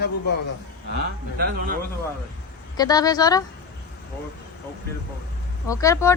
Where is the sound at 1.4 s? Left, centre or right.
Right.